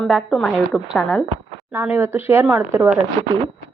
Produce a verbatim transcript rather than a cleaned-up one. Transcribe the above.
Back to my YouTube channel. ನಾನು ಇವತ್ತು share ಮಾಡುತ್ತಿರುವ ರೆಸಿಪಿ.